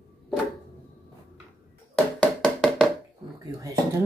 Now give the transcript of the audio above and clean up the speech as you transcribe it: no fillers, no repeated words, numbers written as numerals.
Coloquei o restante.